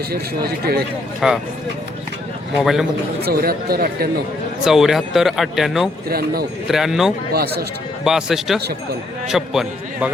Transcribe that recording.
शिवाजी टिळे. हा, mobile number? 7498. 7498. 93. 93. 62. 62. 56. 56. बघा.